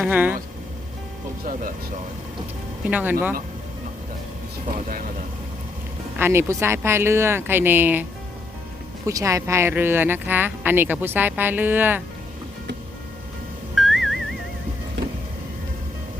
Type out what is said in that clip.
ฮะ Nice pubs over that side. พี่น้องเห็นบ่ Not that it's far down, I don't think. อันนี้ผู้ชายพายเรือใครแน่ ผู้ชายพายเรือนะคะ อันนี้กับผู้ชายพายเรือ